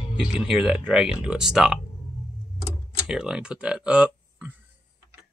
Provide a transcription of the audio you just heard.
You can hear that dragging to a stop. Here, let me put that up.